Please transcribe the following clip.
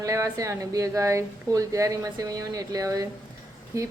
લેવા છે અને બે ગાય ફૂલ તૈયારીમાં છે અહીંયાની, એટલે હવે ઘી.